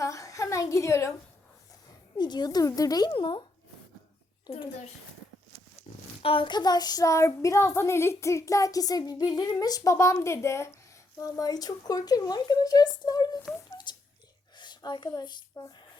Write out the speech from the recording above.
Hemen gidiyorum. Videoyu durdurayım mı? Dur dur. Arkadaşlar, birazdan elektrikler kesebilirmiş babam dedi. Vallahi çok korkuyorum arkadaşlar, sizlerle durduracağım. Arkadaşlar.